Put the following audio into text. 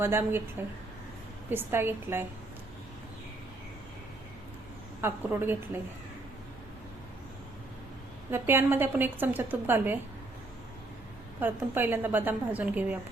बदाम घेतलाय, पिस्ता घेतलाय, अक्रोड घेतलंय. आता पॅनमध्ये आपण एक चमचा तूप घालूया. प्रथम पहिल्यांदा बदाम भाजून घेऊया आपण.